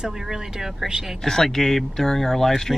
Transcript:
So we really do appreciate that. Just like Gabe during our live stream.